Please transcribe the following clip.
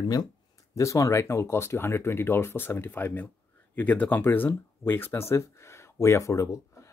Mil. This one right now will cost you $120 for 75 mil. You get the comparison, way expensive, way affordable.